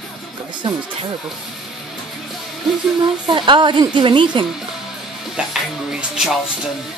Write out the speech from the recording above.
But this song was terrible. Oh, I didn't do anything. The angriest Charleston.